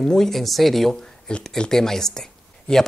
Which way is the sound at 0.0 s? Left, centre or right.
Centre.